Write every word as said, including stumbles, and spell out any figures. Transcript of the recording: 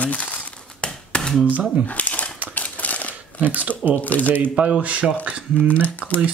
Nice. What was that one? Next up is a BioShock necklace.